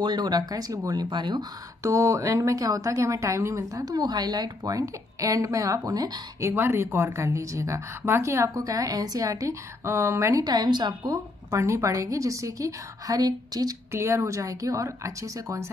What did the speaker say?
Cold हो रखा है इसलिए बोल नहीं पा रही हूँ। तो एंड में क्या होता है कि हमें टाइम नहीं मिलता है, तो वो highlight point and में आप उन्हें एक बार रिकॉल कर लीजिएगा। बाकी आपको क्या है, NCERT many times आपको पढ़नी पड़ेगी, जिससे कि हर एक चीज़ क्लियर हो जाएगी और अच्छे से कौन सा।